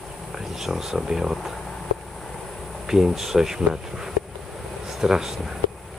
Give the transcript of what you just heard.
Liczą sobie od 5-6 metrów. Straszne.